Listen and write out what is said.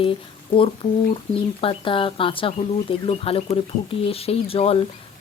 কর্পূর, নিমপাতা, কাঁচা হলুদ এগুলো ভালো করে ফুটিয়ে সেই জল।